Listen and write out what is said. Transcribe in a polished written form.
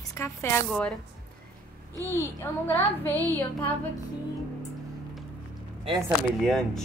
Fiz café agora. E eu não gravei, eu tava aqui. Essa meliante.